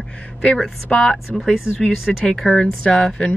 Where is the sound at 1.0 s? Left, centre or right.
Centre.